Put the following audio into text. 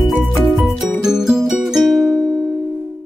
(no speech)